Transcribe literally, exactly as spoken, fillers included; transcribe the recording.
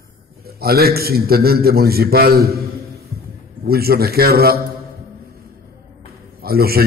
Al ex intendente municipal Wilson Esquerra, a los